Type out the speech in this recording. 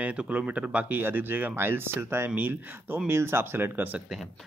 तो किलोमीटर, बाकी अधिक जगह माइल्स चलता है, मील, तो मील्स आप सेलेक्ट कर सकते हैं।